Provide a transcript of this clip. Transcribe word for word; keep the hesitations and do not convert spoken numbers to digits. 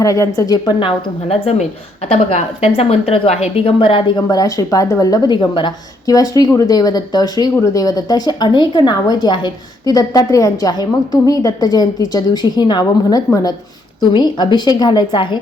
महाराजांचं जे पण नाव तुम्हाला जमेल. आता बघा, त्यांचा मंत्र जो आहे दिगंबरा दिगंबरा श्रीपाद वल्लभ दिगंबरा किंवा श्री गुरुदेव दत्त श्री गुरुदेव दत्त असे अनेक नावं जी आहेत ती दत्तात्रेयांची आहे. मग तुम्ही दत्त जयंतीच्या दिवशी ही नावं म्हणत म्हणत तुम्ही अभिषेक घालायचा आहे.